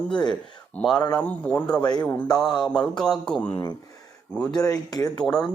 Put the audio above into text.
மரணம் போன்றவை உண்டாகாமல் காக்கும். குதிரைக்கு தொடர்ந்து.